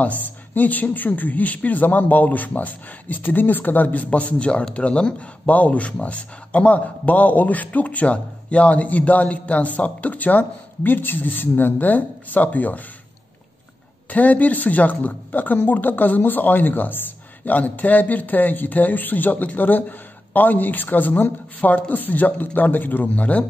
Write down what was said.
Niçin? Çünkü hiçbir zaman bağ oluşmaz. İstediğimiz kadar biz basıncı arttıralım, bağ oluşmaz. Ama bağ oluştukça, yani ideallikten saptıkça bir çizgisinden de sapıyor. T1 sıcaklık. Bakın burada gazımız aynı gaz. Yani T1, T2, T3 sıcaklıkları aynı X gazının farklı sıcaklıklardaki durumları.